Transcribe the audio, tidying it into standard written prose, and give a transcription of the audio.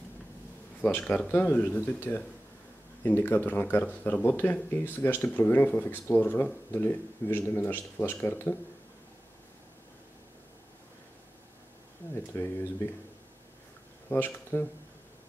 Флаш карта, виждате, тя индикатор на картата работи и сега ще проверим в Explorer дали виждаме нашата флаш карта. Ето е USB флашката.